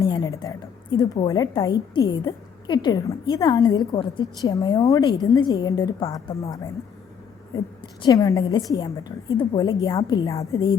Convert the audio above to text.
ഞാൻ എടുത്തത് കേട്ടോ. ഇതുപോലെ ടൈറ്റ് ചെയ്ത് കെട്ടിയെടുക്കണം. ഇതാണ് ഇതിൽ കുറച്ച് ക്ഷമയോടെ ഇരുന്ന് ചെയ്യേണ്ട ഒരു പാർട്ടെന്ന് പറയുന്നത്. ക്ഷമയുണ്ടെങ്കിലേ ചെയ്യാൻ പറ്റുള്ളൂ. ഇതുപോലെ ഗ്യാപ്പില്ലാതെ.